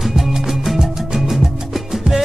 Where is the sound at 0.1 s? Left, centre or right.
Centre.